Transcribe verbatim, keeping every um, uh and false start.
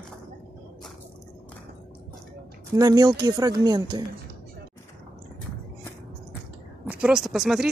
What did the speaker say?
На мелкие фрагменты. Просто посмотрите.